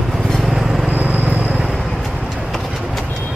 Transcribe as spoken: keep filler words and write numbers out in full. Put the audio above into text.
(no speech)